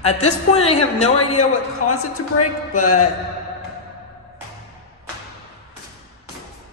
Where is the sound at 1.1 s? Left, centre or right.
Left.